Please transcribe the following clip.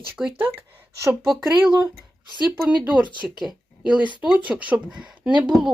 І так, щоб покрило всі помідорчики і листочок, щоб не було.